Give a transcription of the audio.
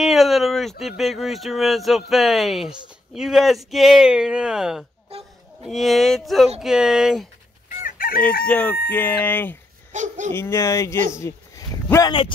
A little rooster, big rooster run so fast. You got scared, huh? Yeah, it's okay. It's okay. You know, you just run at.